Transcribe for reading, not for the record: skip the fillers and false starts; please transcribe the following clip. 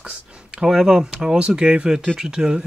However, I also gave a digital